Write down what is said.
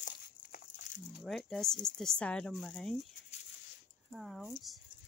Alright, that is the side of my house.